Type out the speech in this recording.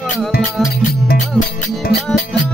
वाला।